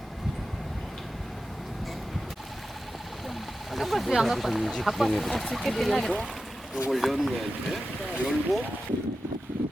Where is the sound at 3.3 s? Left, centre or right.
Centre.